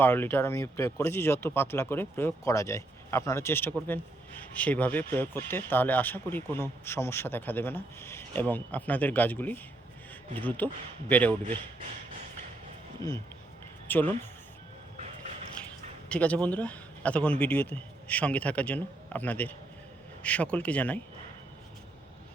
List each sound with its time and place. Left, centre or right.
0.0 s speech: centre
10.6 s speech: centre
13.9 s speech: centre
15.6 s a sound: centre
16.0 s speech: centre